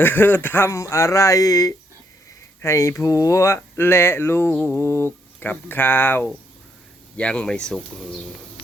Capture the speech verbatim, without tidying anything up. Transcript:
ทำอะไร ให้ผัวและลูกกับข้าว ยังไม่สุก.